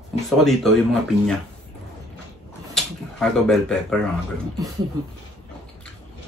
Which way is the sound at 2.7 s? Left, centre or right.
Centre.